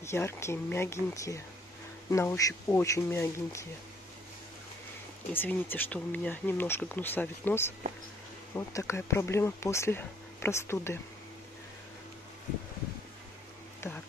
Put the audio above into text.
Яркие, мягенькие. На ощупь очень мягенькие. Извините, что у меня немножко гнусавит нос. Вот такая проблема после простуды. Так.